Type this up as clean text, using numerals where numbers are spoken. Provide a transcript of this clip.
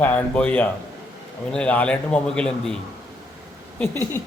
Fan ബോയ്യാണ്. പിന്നെ ലാലേട്ടൻ മമ്മൂക്കയിൽ എന്ത് ചെയ്യും?